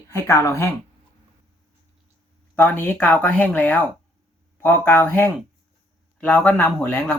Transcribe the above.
ให้กาวเราแห้ง ตอนนี้กาวก็แห้งแล้ว พอกาวแห้ง เราก็นำหัวแรงเรา